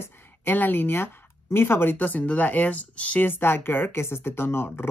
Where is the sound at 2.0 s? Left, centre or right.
Left.